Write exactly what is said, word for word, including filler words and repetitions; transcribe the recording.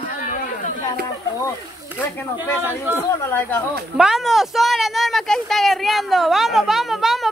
Arrancó. Es que no pesa ni un solo la desgajó. Vamos, sola, Norma, que se está guerreando. Vamos, vamos, vamos.